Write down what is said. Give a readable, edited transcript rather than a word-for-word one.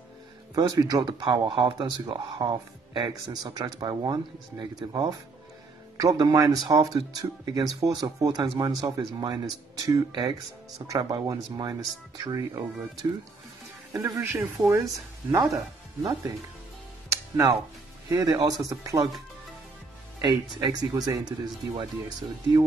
First we drop the power half down, so we got half x and subtract by 1 is negative half. Drop the minus half to 2 against 4, so 4 times minus half is minus 2x. Subtract by 1 is minus 3 over 2. And differentiating 4 is nada, nothing. Now, here they ask us to plug 8, x equals 8 into this dy dx. So dy